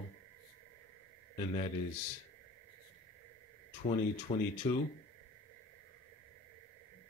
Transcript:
And that is 2022.